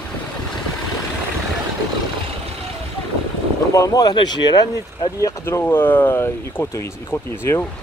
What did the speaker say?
Normalement هنا الجيران هادي يقدروا يكوتيزيو.